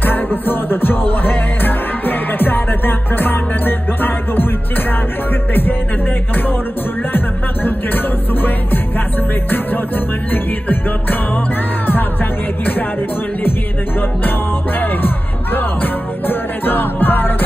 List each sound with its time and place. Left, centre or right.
0.0 s music: left
5.5 s music: left
7.1 s music: left
10.3 s music: left
14.8 s music: left